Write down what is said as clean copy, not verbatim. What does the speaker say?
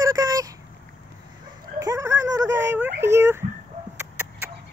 Little guy. Come on, little guy. Where are you?